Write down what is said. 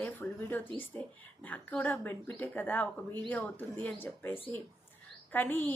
Full video తీస్తే నాకు కూడా బెనిఫిటే కదా, ఒక వీడియో అవుతుంది అని చెప్పేసి. కానీ.